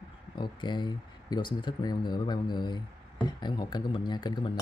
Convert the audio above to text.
Ok, video xin kết thúc đây mọi người, bye bye mọi người. Hãy ủng hộ kênh của mình nha, kênh của mình là.